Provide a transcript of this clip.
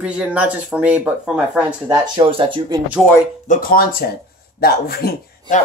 Appreciate it, not just for me, but for my friends, because that shows that you enjoy the content that